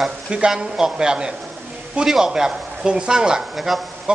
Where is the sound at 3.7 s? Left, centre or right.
Centre.